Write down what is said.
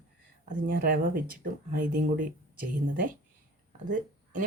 അത് ഞാൻ റവ വെച്ചിട്ടും മൈദയും കൂടി ചെയ്യുന്നത്. അത് ഇനി.